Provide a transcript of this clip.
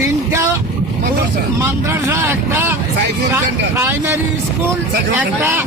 তিনটা মাদ্রাসা, একটা primary school, একটা।